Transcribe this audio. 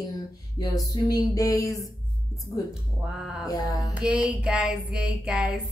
In your swimming days. It's good. Wow. Yeah. Yay, guys. Yay, guys.